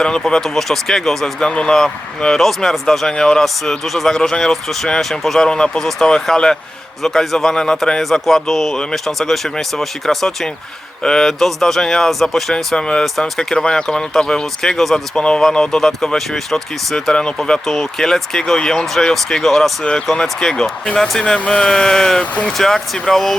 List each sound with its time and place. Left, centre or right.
0.0 s speech: centre